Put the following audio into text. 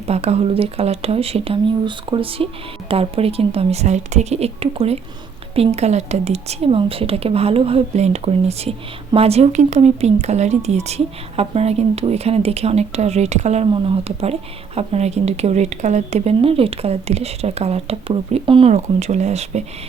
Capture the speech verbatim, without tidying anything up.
পাকা হলুদের কালারটা হয় সেটা আমি ইউজ করেছি। তারপরে কিন্তু আমি সাইড থেকে একটু করে পিঙ্ক কালারটা দিচ্ছি এবং সেটাকে ভালোভাবে ব্লেন্ড করে নিচ্ছি। মাঝেও কিন্তু আমি পিঙ্ক কালারই দিয়েছি। আপনারা কিন্তু এখানে দেখে অনেকটা রেড কালার মনে হতে পারে, আপনারা কিন্তু কেউ রেড কালার দেবেন না। রেড কালার দিলে সেটার কালারটা পুরোপুরি অন্যরকম চলে আসবে।